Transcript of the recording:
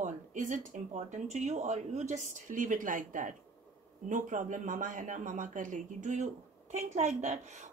Is it important to you or you just leave it like that? No problem, mama hai na, mama kar legi. Do you think like that?